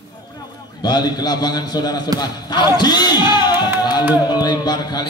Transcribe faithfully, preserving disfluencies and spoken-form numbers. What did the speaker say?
Balik ke lapangan saudara-saudara. Tauji terlalu melebar kali.